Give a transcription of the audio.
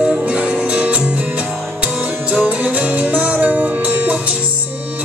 Don't even matter what you say.